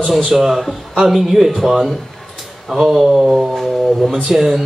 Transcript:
是阿明乐团，然后我们先。